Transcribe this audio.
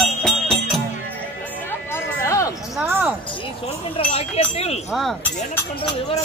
நீ சொல்கின்ற வாக்கியத்தில் எனக்கு ஒன்று விவரம்.